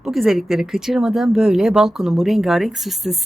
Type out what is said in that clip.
Bu güzellikleri kaçırmadan böyle balkonumu rengarenk süslesin.